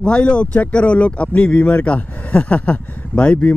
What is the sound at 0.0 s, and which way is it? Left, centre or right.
Speech, centre.